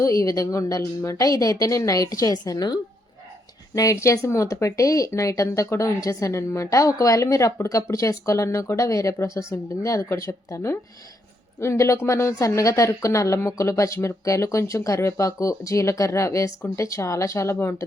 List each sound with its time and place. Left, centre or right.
0.0 s speech: left
3.8 s speech: left